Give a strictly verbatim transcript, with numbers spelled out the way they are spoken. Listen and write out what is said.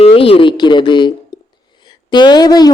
இருக்கிறது. தேவை.